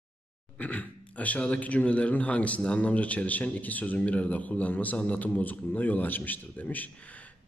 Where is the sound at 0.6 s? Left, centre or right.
Left.